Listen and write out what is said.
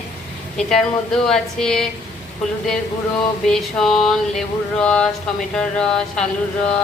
এটার মধ্যেও আছে হলুদের গুঁড়ো, বেসন, লেবুর রস, টমেটোর রস, আলুর রস।